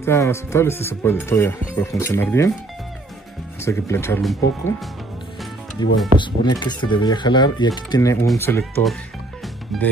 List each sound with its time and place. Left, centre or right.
0.0 s speech: centre
3.6 s speech: centre
5.8 s speech: left
6.1 s speech: centre
9.7 s music: centre